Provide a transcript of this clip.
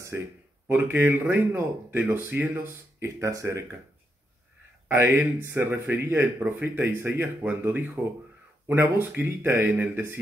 Porque el reino de los cielos está cerca. A él se refería el profeta Isaías cuando dijo: Una voz grita en el desierto.